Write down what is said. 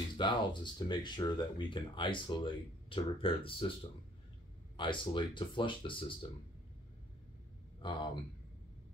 These valves is to make sure that we can isolate to repair the system, isolate to flush the system.